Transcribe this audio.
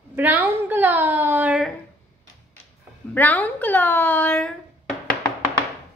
Brown color, brown color.